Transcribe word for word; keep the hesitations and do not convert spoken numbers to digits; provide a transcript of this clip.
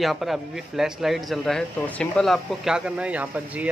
यहाँ पर अभी भी फ्लैश लाइट जल रहा है। तो सिंपल आपको क्या करना है, यहाँ पर जी।